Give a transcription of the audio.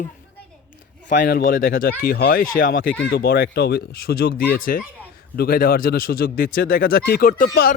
Final বলে দেখা যাক কি হয়। সে আমাকে কিন্তু বড় একটা সুযোগ দিয়েছে, ঢুকাই দেওয়ার জন্য সুযোগ দিচ্ছে। দেখা যাক কি করতে পার।